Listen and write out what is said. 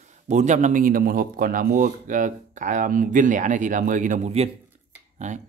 450.000 đồng một hộp, còn là mua cả một viên lẻ này thì là 10.000 đồng một viên. Đấy.